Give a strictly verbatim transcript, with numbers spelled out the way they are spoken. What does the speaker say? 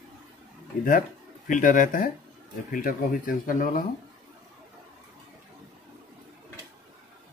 इधर फिल्टर रहता है, ये फिल्टर को भी चेंज करने वाला हूँ।